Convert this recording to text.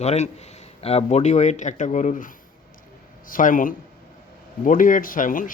ধরেন body weight একটা গরুর 6 মণ, বডি ওয়েট 6 মণ।